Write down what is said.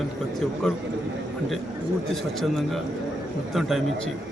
ప్రతి ఒక్కరు అంటే పూర్తి స్వచ్ఛందంగా మొత్తం టైం ఇచ్చి.